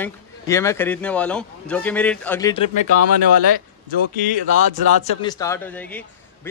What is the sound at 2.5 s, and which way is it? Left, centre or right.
Speech, left.